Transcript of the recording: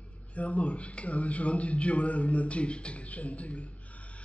E allora le sue condizioni erano tristi che sentivano.